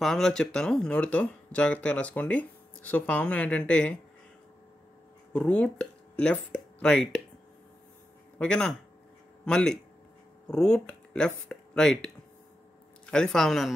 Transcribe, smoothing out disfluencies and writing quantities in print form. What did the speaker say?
Formula చెప్తాను, నోటితో జాగ్రత్తగా రాసుకోండి. సో ఫార్ములా ఏంటంటే root left right, ఓకేనా? మళ్ళీ root left right, అది ఫార్ములా అనమాట.